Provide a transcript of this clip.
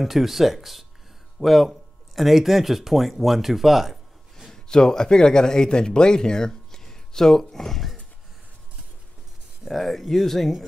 126. Well, an eighth inch is 0.125. So I figured I got an eighth inch blade here. So using